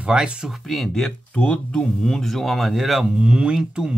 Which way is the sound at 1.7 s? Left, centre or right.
Centre.